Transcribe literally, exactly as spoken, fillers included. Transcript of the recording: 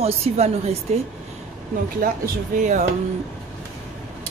Aussi va nous rester. Donc là, je vais euh,